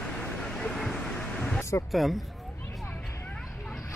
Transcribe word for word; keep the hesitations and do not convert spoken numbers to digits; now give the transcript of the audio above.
Six of ten.